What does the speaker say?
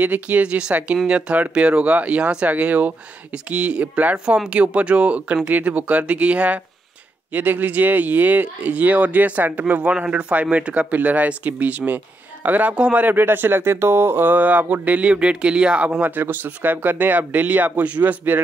ये देखिए, ये सेकंड या थर्ड पेयर होगा। यहाँ से आगे हो इसकी प्लेटफॉर्म के ऊपर जो कंक्रीट वो कर दी गई है। ये देख लीजिए, ये और ये सेंटर में 105 मीटर का पिलर है इसके बीच में। अगर आपको हमारे अपडेट अच्छे लगते हैं तो आपको डेली अपडेट के लिए आप हमारे चैनल को सब्सक्राइब कर दें। अब डेली आपको USBRL।